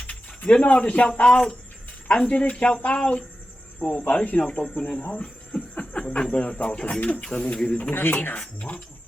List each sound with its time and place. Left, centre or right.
0.1 s speech: left
1.2 s a man's voice: centre
5.1 s a sound: centre
6.3 s speech: left
7.8 s a man's voice: left
8.4 s speech: left